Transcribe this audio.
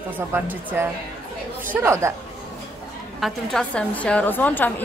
To zobaczycie w środę. A tymczasem się rozłączam.